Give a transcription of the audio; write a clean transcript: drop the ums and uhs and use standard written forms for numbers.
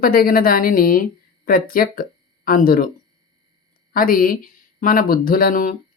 దానిని ప్రత్యక్ అందురు. అది మన బుద్ధులను.